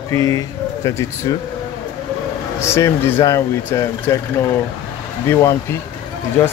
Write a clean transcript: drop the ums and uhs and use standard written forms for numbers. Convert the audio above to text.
P32, same design with Tecno B1P. You just